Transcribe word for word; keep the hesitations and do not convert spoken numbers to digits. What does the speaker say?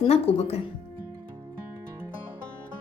На кубики.